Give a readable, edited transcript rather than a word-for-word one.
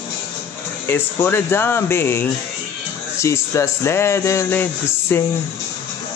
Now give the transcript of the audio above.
It's for the zombie. She's the letter the same.